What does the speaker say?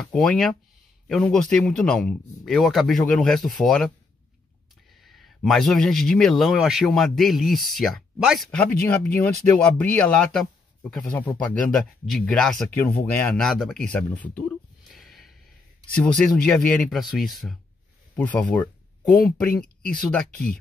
Maconha, eu não gostei muito não. Eu acabei jogando o resto fora. Mas o refrigerante de melão eu achei uma delícia. Mas, rapidinho, rapidinho, antes de eu abrir a lata, eu quero fazer uma propaganda de graça aqui, eu não vou ganhar nada, mas quem sabe no futuro. Se vocês um dia vierem para a Suíça, por favor, comprem isso daqui.